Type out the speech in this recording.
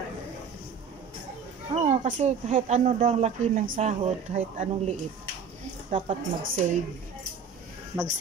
Oo, kasi kahit ano daw ang laki ng sahod, kahit anong liit, dapat mag-save.